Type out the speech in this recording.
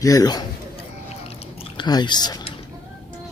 Yellow. Guys.